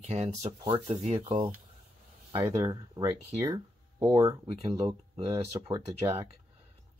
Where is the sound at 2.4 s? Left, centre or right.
Centre.